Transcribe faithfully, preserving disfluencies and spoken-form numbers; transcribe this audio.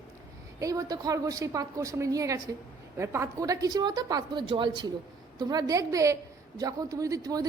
এইবার তো খরগোশ সেই পাতকুয়োর সামনে নিয়ে গেছে। এবার পাতকুয়োটা কী ছিল বলতো? পাতকুয়োতে জল ছিল। তোমরা দেখবে যখন তুমি যদি তোমার যদি।